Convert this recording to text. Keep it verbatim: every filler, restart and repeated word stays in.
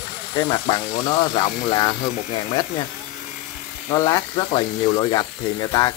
Cái mặt bằng của nó rộng là hơn một ngàn mét nha. Nó lát rất là nhiều loại gạch thì người ta.